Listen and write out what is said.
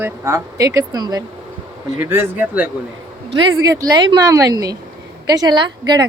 हा. एकच नंबर. पण हे ड्रेस घेतलाय कोणी? ड्रेस घेतलाय मामांनी. कशाला? गडा.